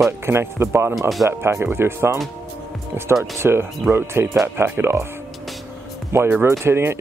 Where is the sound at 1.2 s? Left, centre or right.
Right.